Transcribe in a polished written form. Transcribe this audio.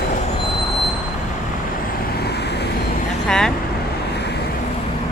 นะคะ